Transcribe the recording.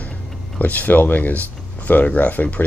Which filming is photographing pretty